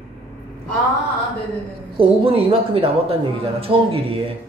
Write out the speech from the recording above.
아, 네네네. 그 5분의 이만큼이 남았다는 얘기잖아. 처음 길이에.